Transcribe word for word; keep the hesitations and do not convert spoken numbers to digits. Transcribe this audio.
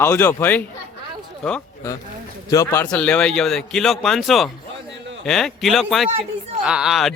આવજો ભાઈ હો. હા. જો પાર્સલ લેવાઈ ગયા બધા. કિલો પાંચસો હે? કિલો પાંચ. આ આ.